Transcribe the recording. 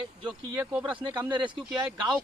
जो कि ये कोबरा स्नेक हमने रेस्क्यू किया है गांव।